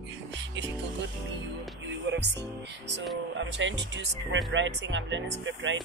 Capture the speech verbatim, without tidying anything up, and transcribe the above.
If you googled me, you, you would have seen. So I'm trying to do script writing. I'm learning script writing.